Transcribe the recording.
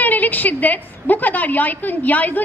Yönelik şiddet bu kadar yaygın.